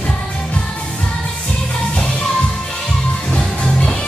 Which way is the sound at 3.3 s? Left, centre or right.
Left.